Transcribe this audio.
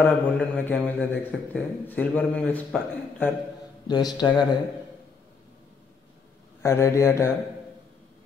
और गोल्डन में क्या मिलता है देख सकते हैं। सिल्वर में स्पाइडर जो स्टिकर है, रेडिएटर।